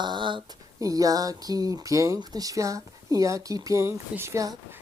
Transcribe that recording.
Jaki piękny świat, jaki piękny świat.